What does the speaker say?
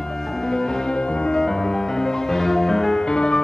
(no speech)